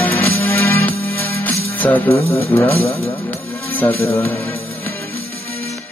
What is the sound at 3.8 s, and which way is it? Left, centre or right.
Mantra, left.